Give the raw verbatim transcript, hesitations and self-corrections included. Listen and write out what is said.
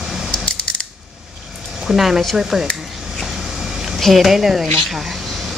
คุณนายมาช่วยเปิดนะ เทได้เลยนะคะ